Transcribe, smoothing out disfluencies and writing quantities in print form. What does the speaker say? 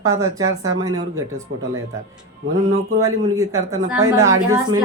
पाहता 4-6 महिन्यावर घटस्फोटाला येतात. म्हणून नोकरीवाली मुलगी करताना पहिलं ॲडजस्टमेंट.